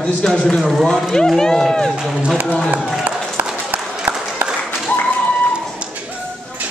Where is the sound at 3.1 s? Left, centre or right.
Right.